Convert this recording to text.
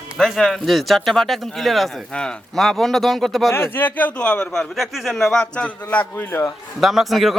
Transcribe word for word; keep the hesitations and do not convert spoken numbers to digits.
দেখছেন? জি, চারটা বাটা একদম ক্লিয়ার আছে। হ্যাঁ। মা বোনটা দহন করতে পারবে। হ্যাঁ, যে কেউ দোয়াবার পারবে। দেখতেছেন না বাচ্চা লাগবেই। দাম রাখছেন কিরকম?